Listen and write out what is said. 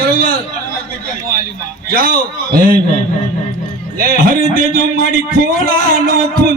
બરોબર, જાઓ. એ માં. લે. હરે દેજો મારી ખોળાનો.